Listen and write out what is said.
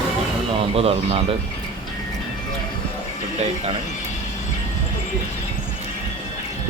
ഞങ്ങൾ നോമ്പ് തുറന്നാണ്ട് ഫുഡ് കഴിക്കാണ്.